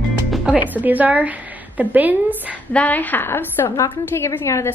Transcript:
Okay, so these are the bins that I have. So I'm not gonna take everything out of this.